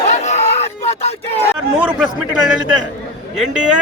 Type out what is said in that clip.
100 press ಮೀಟ್ಗಳು ಹೇಳಿದ್ದೆ. NDA.